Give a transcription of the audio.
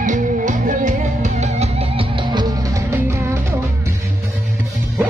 หัวทะเล มีน้ำลง